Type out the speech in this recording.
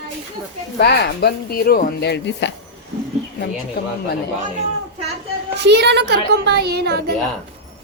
ಬಾ, ಬಂದಿರು ಒಂದೆರಡು ದಿವಸ ನಮ್ಮ ಚಿಕ್ಕಮ್ಮನ ಮನೆ. ಶೀರನು ಕರ್ಕೊಂಬ, ಏನಾಗಲ್ಲ.